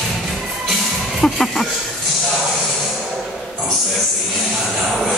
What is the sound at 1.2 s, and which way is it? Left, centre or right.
Music, centre.